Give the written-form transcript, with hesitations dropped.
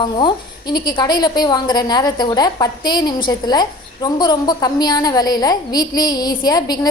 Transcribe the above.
வாங்குவோம். இன்றைக்கி கடையில் போய் வாங்குகிற நேரத்தை விட 10 நிமிஷத்தில் ரொம்ப ரொம்ப கம்மியான விலையில் வீட்லேயே ஈஸியாக பிகினர்.